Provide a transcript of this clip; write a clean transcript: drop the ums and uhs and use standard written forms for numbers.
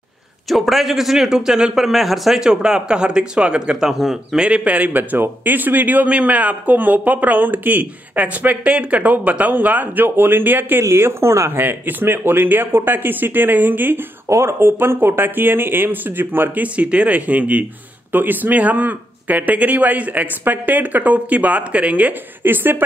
Chopra education YouTube channel पर मैं हरसहाय चोपड़ा आपका हार्दिक स्वागत करता हूं। मेरे प्यारे बच्चों, इस वीडियो में मैं आपको mop up round की expected cut off बताऊंगा जो ऑल इंडिया के लिए होना है। इसमें all India quota की सीटें रहेंगी और ओपन कोटा की यानी एम्स जिपमर की सीटें रहेंगी। तो इसमें हम category wise expected cut off की बात करेंगे। इससे